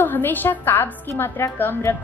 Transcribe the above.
तो हमेशा कार्ब्स की मात्रा कम रखें।